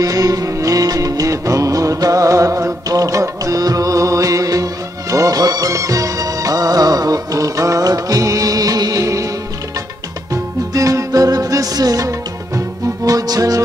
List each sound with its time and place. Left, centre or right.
0.0 s music: right
5.1 s music of bollywood: right
9.0 s music: right
10.3 s music: right